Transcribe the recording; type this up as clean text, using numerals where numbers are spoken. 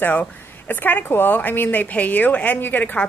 So it's kind of cool. I mean, they pay you and you get a copy.